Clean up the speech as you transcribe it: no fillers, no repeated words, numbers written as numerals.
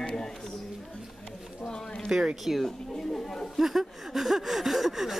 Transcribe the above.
Very cute.